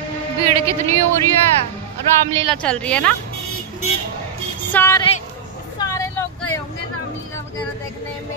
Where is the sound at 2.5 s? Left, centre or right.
Centre.